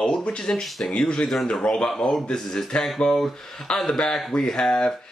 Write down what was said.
Which is interesting. Usually they're in the robot mode. This is his tank mode. On the back we have